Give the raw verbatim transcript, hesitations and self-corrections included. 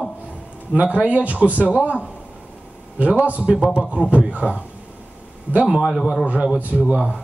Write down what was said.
На краєчку села жила собі баба Крупиха, де мальва рожево цвіла.